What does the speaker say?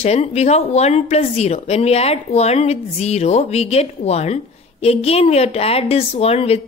We have 1 plus 0. When we add 1 with 0, we get 1. Again we have to add this 1 with